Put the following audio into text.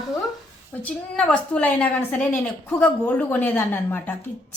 నాకు చిన్న వస్తువులైనా కానీ సరే నేను ఎక్కువగా గోల్డ్ కొనేదాన్ని అనమాట. పిచ్చి.